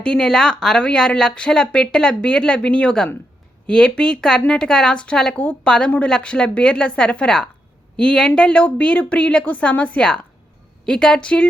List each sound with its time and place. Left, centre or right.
0.0 s speech: centre